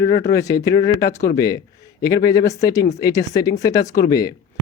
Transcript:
Dot রয়েছে, এই three ডটে টাচ করবে। এখানে পেয়ে যাবে সেটিংস, এই সেটিংসে টাচ করবে।